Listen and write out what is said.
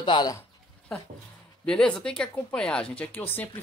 Beleza? Tem que acompanhar, gente. Aqui eu sempre